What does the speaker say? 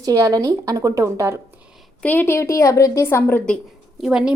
చేయాలని అనుకుంటూ ఉంటారు. క్రియేటివిటీ, అభివృద్ధి, సమృద్ధి ఇవన్నీ.